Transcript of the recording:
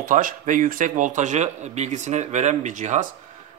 Voltaj ve yüksek voltajı bilgisini veren bir cihaz.